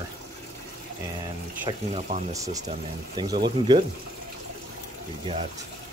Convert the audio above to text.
And checking up on the system, and things are looking good. We've got